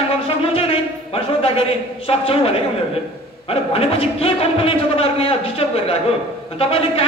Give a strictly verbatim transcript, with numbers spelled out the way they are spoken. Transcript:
गर्न सक्नुहुन्छ नै भनेर सोद्धाखेरि सक्छौँ भने कि उनीहरूले। होइन, भनेपछि के कम्पोनेन्ट छ तपाईँहरूको यहाँ डिस्टर्ब गरिरहेको? तपाईँले काम।